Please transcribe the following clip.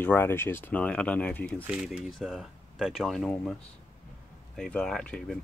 Radishes tonight. I don't know if you can see these, they're ginormous. They've actually been